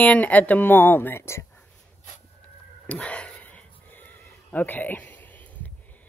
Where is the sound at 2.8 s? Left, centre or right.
Left.